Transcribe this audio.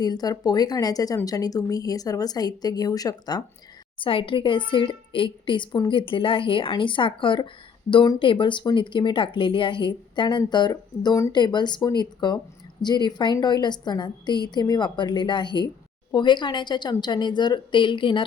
तर पोहे खाण्याच्या चमच्याने तुम्ही हे सर्व साहित्य घेऊ शकता. सायट्रिक ॲसिड 1 टीस्पून घेतलेला आहे आणि साखर 2 टेबलस्पून इतकी मी टाकलेली आहे. त्यानंतर 2 टेबलस्पून इतकं जे रिफाईंड ऑइल असतं ना, ते इथे मी वापरलेलं आहे. पोहे खाण्याच्या चमच्याने जर तेल घेणार.